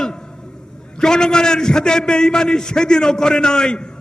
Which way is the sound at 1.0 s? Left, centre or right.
Centre.